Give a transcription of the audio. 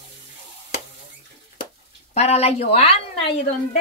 Para la Joana y don.